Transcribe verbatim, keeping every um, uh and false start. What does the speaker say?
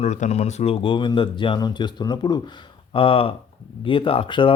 తన మనసులో గోవింద ధ్యానం చేస్తున్నప్పుడు ఆ గీత అక్షరాలు.